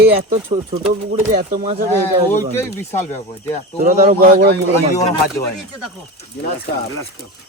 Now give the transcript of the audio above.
এই এত ছোট পুকুরে যে এত মাছ হবে, এটা হচ্ছে ওইটাই বিশাল ব্যাপার যে এত তোরা তো আরো বড় বড় পুকুরে মাছ আমি হাত দেওয়া। Glass cup.